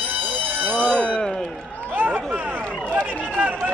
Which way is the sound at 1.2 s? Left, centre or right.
Centre.